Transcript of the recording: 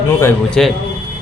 કહેવું છે.